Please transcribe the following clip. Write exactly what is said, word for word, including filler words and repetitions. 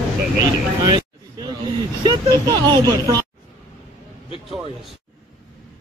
But later. All right. Shut the fuck. Oh, but Victorious.